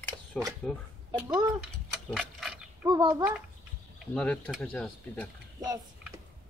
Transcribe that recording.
Soktuk. E bu? Dur. Bu baba. Bunları hep takacağız. Bir dakika. Yes.